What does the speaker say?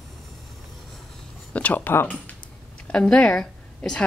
The top part. And there is how